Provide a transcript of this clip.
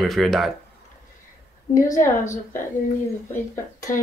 With your dad? Music has affected me because that time.